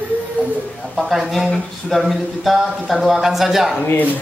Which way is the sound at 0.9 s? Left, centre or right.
Centre.